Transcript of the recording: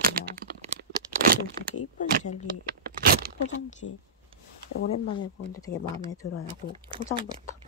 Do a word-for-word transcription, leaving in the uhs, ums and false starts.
그리고 되게 이쁜 젤리 포장지 오랜만에 보는데 되게 마음에 들어요. 그 포장부터.